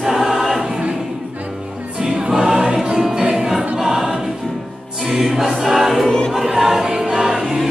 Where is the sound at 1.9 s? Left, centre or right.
Right.